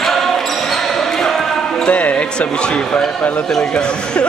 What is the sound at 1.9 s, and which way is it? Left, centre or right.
Speech, left.